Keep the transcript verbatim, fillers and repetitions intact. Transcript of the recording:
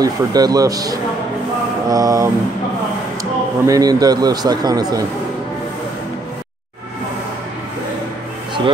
For deadlifts, um, Romanian deadlifts, that kind of thing. So.